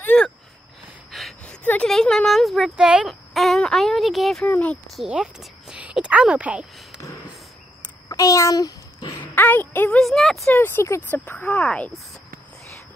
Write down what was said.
So today's my mom's birthday, and I already gave her my gift. It's Elmopay. And it was not so secret surprise.